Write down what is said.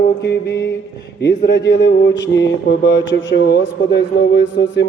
Руки бік. І зраділи учні, побачивши Господа, і знову Ісус їм.